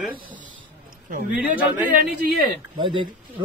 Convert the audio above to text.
Video चलती रहनी चाहिए। भाई देख।